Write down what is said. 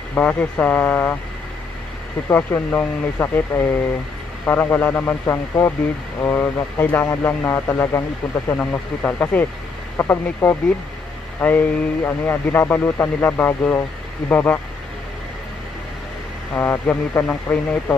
Base sa sitwasyon nung may sakit, eh parang wala naman siyang COVID o kailangan lang na talagang ipunta siya ng hospital. Kasi kapag may COVID ay ano yan, binabalutan nila bago ibaba at gamitan ng crane na ito.